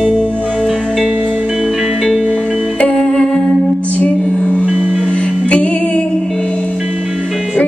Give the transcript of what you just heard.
And to be.